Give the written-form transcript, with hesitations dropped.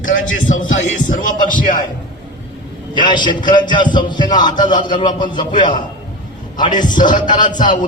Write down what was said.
शेतकऱ्यांची संस्था ही सर्वपक्षीय आहे. या शेतकऱ्यांच्या संस्थेला हातात हात घालून आपण जपूया आणि सहकाराचा.